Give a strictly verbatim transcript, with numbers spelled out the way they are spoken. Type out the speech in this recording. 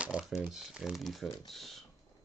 Offense and defense.